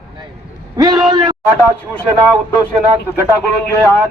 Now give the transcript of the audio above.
विरोध. मराठा शिवसेना उद्धव सेना गटाकडून जे आज.